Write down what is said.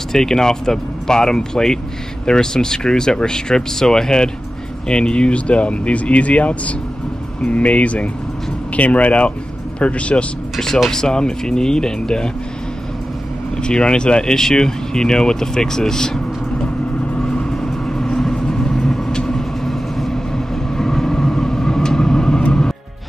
Taking off the bottom plate, there were some screws that were stripped, so I had and used these easy outs. Amazing. Came right out. Purchase yourself some if you need, and if you run into that issue, you know what the fix is.